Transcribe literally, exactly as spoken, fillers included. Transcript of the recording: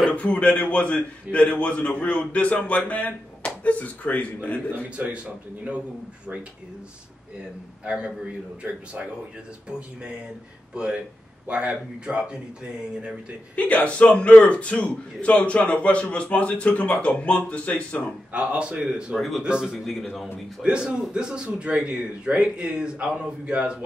To prove that it wasn't Yeah. that it wasn't a real diss. I'm like, man, this is crazy, man. Let me, let me tell you something. You know who Drake is? And I remember, you know, Drake was like, "Oh, you're this boogeyman, but why haven't you dropped anything and everything?" He got some nerve too. Yeah. So trying to rush a response. It took him like a month to say something. I'll, I'll say this. Bro, he was this purposely leaking his own leaks. Like that. This who this is who Drake is. Drake is. I don't know if you guys.